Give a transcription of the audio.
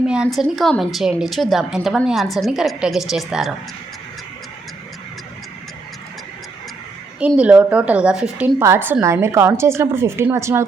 మీ ఆన్సర్ని కామెంట్ చేయండి. చూద్దాం ఎంతమంది ఆన్సర్ని కరెక్ట్గా గెస్ చేస్తారు. ఇందులో టోటల్గా 15 పార్ట్స్ ఉన్నాయి. మీరు కౌంట్ చేసినప్పుడు 15 వచనాలు.